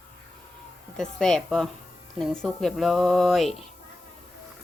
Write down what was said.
จะแซ่บบ่ นึ่งสุกเรียบร้อย